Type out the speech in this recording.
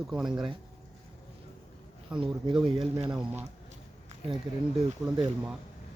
வணங்குறேன். நான் ஒரு மிகவும் ஏழ்மையான அம்மா. எனக்கு 2 குழந்தைகள்மா.